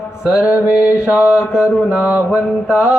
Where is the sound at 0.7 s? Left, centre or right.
Left.